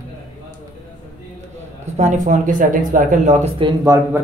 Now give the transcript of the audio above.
तो अपनी फ़ोन की सेटिंग्स पर आकर lock screen wallpaper.